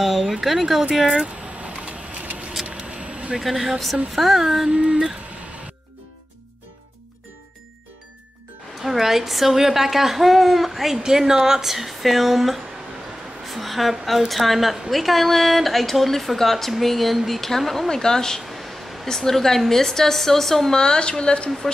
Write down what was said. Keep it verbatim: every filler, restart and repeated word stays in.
We're gonna go there. We're gonna have some fun. All right, so we are back at home. I did not film for our, our time at Wake Island. I totally forgot to bring in the camera. Oh my gosh, this little guy missed us so, so much. We left him for